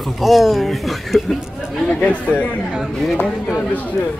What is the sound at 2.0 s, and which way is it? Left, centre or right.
Speech, left.